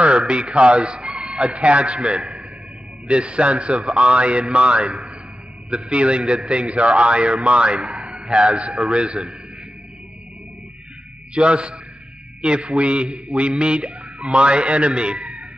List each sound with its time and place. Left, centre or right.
0.3 s a man's voice: right
11.3 s a man's voice: right